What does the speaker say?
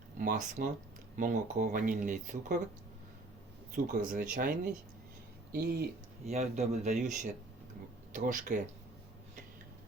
Масло, молоко, ванільний цукор, цукор звичайний. І я додаю ще трошки.